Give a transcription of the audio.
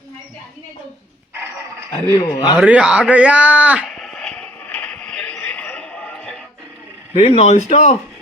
अरे वा. अरे आ गया रे, नॉनस्टॉप.